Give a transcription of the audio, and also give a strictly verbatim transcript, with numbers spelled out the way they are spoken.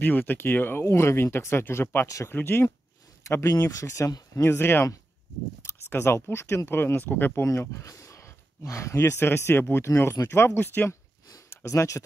Такие уровень, так сказать, уже падших людей, обленившихся. Не зря сказал Пушкин, про, насколько я помню, если Россия будет мерзнуть в августе, значит,